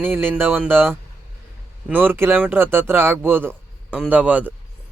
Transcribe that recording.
ಇಲ್ಲಿಂದ ಒಂದು 100 ಕಿಲೋಮೀಟ್ರ್ ಹತ್ತತ್ರ ಆಗ್ಬೋದು ಅಹಮದಾಬಾದ್.